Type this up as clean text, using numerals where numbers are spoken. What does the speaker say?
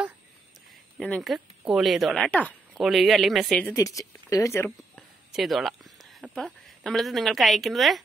ഞാൻ നിങ്ങൾക്ക് കോൾ ചെയ്തോളാം കേട്ടോ. കോൾ ചെയ്യുകയോ അല്ലെങ്കിൽ മെസ്സേജ് തിരിച്ച് ചെയ്തോളാം. അപ്പോൾ നമ്മളിത് നിങ്ങൾക്ക് അയക്കുന്നത്.